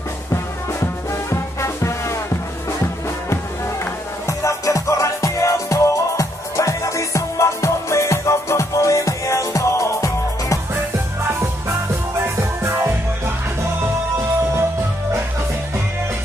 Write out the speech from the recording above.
Mira que corre el tiempo, pégate y zumba conmigo con movimiento.